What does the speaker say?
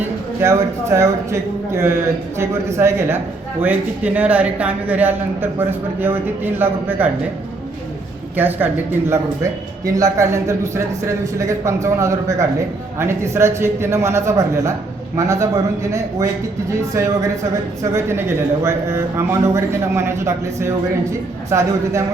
त्यावरती सह्यावर चेकवरती सह्या केल्या. वैयक्तिक तिनं डायरेक्ट आम्ही घरी आल्यानंतर परस्पर त्यावरती 3 लाख रुपये काढले, कॅश काढले 3 लाख रुपये. 3 लाख काढल्यानंतर दुसऱ्या तिसऱ्या दिवशी लगेच 55,000 रुपये काढले आणि तिसरा चेक तिनं मनाचा भरलेला. मनाचा भरून तिने वैयक्तिक तिची सही वगैरे सगळं सगळं तिने केलेलं. अमाऊंट वगैरे तिनं मनाची टाकले, सही वगैरे यांची साधी होती, त्यामुळे.